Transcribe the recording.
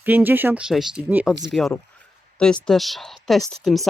56 dni od zbioru. To jest też test tym samym.